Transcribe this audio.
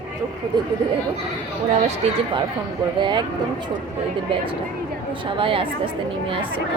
তো খুদে খুদে দেখো, ওরা আবার স্টেজে পারফর্ম করবে, একদম ছোট্ট এদের ব্যাচটা। তো সবাই আস্তে আস্তে নেমে আসছে।